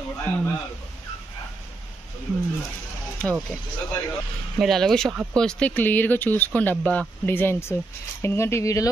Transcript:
Okay, మీరు ఎలాగో షాప్కి వస్తే క్లియర్గా చూసుకోండి అబ్బా డిజైన్స్, ఎందుకంటే ఈ వీడియోలో.